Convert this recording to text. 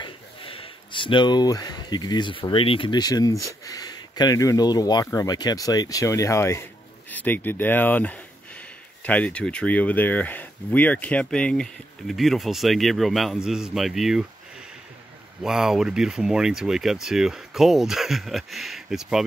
Snow, you could use it for rainy conditions. Kind of doing a little walk around my campsite, showing you how I staked it down, tied it to a tree over there. We are camping in the beautiful San Gabriel Mountains. This is my view. Wow, what a beautiful morning to wake up to. Cold. It's probably